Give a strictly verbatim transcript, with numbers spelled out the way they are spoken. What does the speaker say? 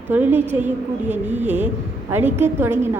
தொழிலை செய்யக்கூடிய நீயே அழிக்கத் தொடங்கினாய்.